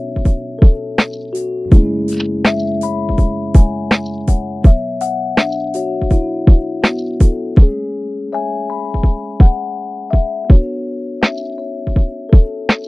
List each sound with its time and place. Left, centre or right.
0.2 s music: centre
9.4 s music: centre
11.9 s music: centre